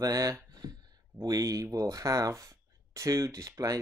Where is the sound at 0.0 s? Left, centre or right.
Right.